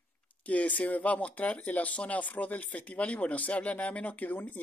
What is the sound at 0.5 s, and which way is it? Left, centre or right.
Speech, left.